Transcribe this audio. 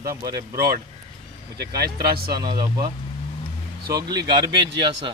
बरें ब्रॉड, म्हणजे कांयच त्रास जावना जावपाक. सगली गार्बेज जी आसा.